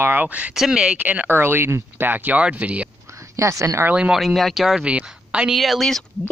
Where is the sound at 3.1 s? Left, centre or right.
Right.